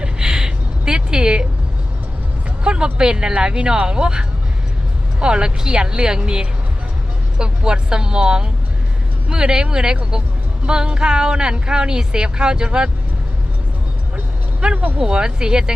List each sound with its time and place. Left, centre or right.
0.0 s gasp: right
2.6 s speech: right
14.6 s speech: right
15.0 s speech: centre